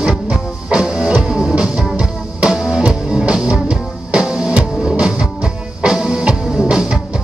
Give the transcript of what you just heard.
(no speech)